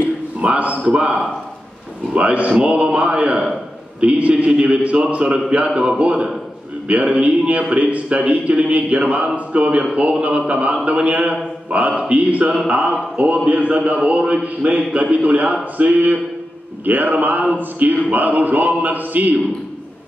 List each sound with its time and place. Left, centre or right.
0.4 s speech: right